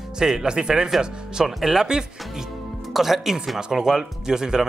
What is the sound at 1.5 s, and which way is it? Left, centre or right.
Speech, centre.